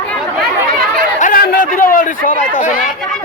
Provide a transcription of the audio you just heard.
আরে আমরা দিলে অলরেডি সব আইতাছে না।